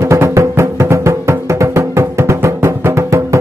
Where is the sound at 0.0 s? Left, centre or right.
Right.